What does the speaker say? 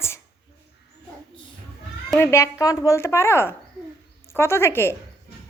তুমি back count বলতে পারো? কত থেকে?